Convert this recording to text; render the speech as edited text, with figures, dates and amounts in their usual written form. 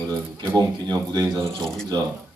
오늘은 개봉 기념 무대 인사는 저 혼자.